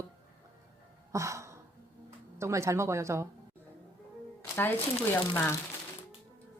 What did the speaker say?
아, 정말 잘 먹어요, 저. 나의 친구의 엄마.